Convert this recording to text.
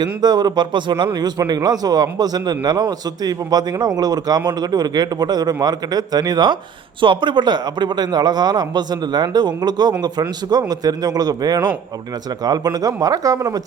எந்த ஒரு பர்பஸ் வேணாலும் யூஸ் பண்ணிக்கலாம். ஸோ 50 சென்ட் நிலம் சுற்றி இப்போ பார்த்தீங்கன்னா உங்களுக்கு ஒரு காம்பவுண்டு கட்டி ஒரு கேட்டு போட்டால் இதோட மார்க்கெட்டே தனி தான். ஸோ அப்படிப்பட்ட இந்த அழகான 50 சென்ட் லேண்டு உங்களுக்கோ உங்கள் ஃப்ரெண்ட்ஸுக்கோ உங்கள் தெரிஞ்சவங்களுக்கோ வேணும் அப்படின்னு கால் பண்ணுங்கள். மறக்காமல் நம்ம.